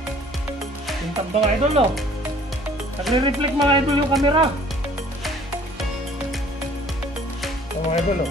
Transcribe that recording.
Kintab mga idol, no? Nagre-reflect mga idol yung camera. Oh, mga idol, oh.